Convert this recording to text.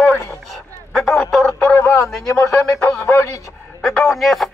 By był torturowany, nie możemy pozwolić, by był